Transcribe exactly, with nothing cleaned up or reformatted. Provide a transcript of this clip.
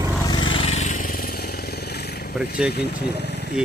ప్రత్యేకించి ఈ.